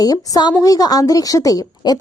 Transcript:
സാമൂഹിക അന്തരീക്ഷത്തെയും.